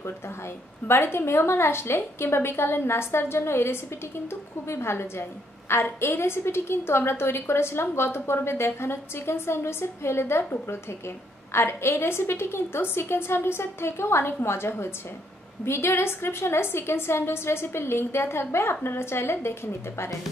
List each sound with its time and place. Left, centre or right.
0.8 s a woman's voice: left
11.5 s a woman's voice: left